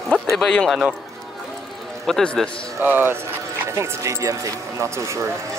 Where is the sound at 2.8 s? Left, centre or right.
Right.